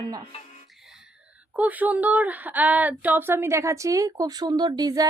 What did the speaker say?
না। খুব সুন্দর টপস আমি দেখাচ্ছি, খুব সুন্দর ডিজাইন।